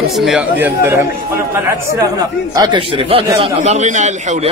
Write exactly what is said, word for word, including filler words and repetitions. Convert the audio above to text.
خمسمية ديال الدرهم. قلعه السراغنه. هاكا الشريف، هاكا هضر لينا على الحولي.